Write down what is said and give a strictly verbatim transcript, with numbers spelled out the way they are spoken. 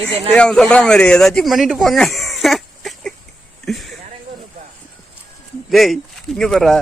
ஏய், அவன் சொல்ற மாதிரி ஏதாச்சும் பண்ணிட்டு போங்க. டேய், இங்க பாருடா.